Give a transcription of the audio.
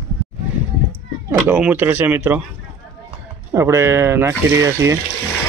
આ ગૌમૂત્ર છે મિત્રો, આપણે નાખી રહ્યા છીએ.